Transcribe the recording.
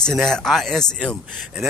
And that ISM. And